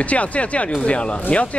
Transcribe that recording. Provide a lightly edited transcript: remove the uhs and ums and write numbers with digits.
这样就是这样了。你要这。